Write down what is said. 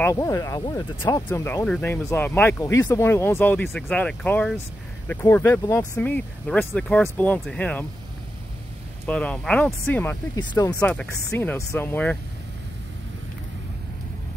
I wanted to talk to him. The owner's name is Michael. He's the one who owns all these exotic cars. The Corvette belongs to me. The rest of the cars belong to him. But I don't see him. I think he's still inside the casino somewhere.